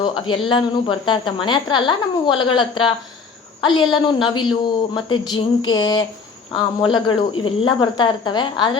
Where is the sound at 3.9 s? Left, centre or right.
Centre.